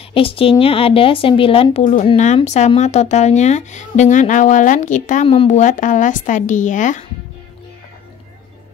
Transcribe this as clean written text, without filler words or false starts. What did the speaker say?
SC-nya ada 96, sama totalnya dengan awalan kita membuat alas tadi ya.